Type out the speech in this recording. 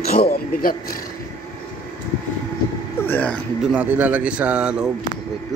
Oh, ang bigat. Ayan, doon natin ilalagay sa loob. Wait.